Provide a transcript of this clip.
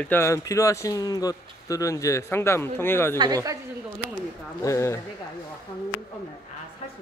일단 필요하신 것들은 이제 상담 통해 가지고 400가지 정도 넘으니까 뭐 예. 자재가 요 한국 오면 다 살 수.